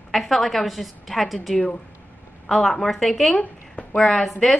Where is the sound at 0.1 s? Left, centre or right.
Centre.